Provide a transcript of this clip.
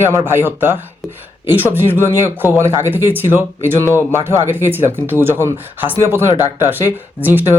আমার ভাই হত্যা, এইসব জিনিসগুলো নিয়ে খুব অনেক আগে থেকেই ছিল, এই জন্য মাঠেও আগে থেকেই ছিলাম। কিন্তু যখন হাসিনা পতনের ডাকটা আসে, জিনিসটা।